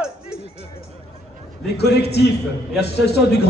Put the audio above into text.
Les collectifs et associations du Grand